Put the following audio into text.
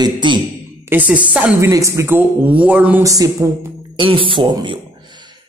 Rete. E se sa n vin eksplike w, wòl nou se pou enfòme w.